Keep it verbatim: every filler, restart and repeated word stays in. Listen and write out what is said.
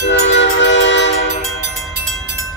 (no speech)